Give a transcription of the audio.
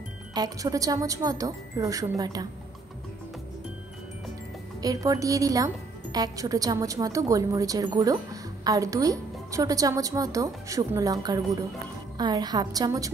1 ছোটো চামচ মতো রসুন বাটা। এরপর দিয়ে দিলাম 1 ছোটো চামচ মতো গোলমরিচের গুঁড়ো আর 2 ছোটো চামচ মতো শুকনো লঙ্কার গুঁড়ো আর হাফ চামচ।